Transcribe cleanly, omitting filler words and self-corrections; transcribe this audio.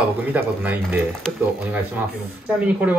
僕見たことないんで、ちょっとお願いします。ちなみにこれは。